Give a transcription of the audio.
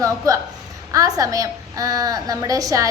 നോക്കുക. ആ സമയം നമ്മുടെ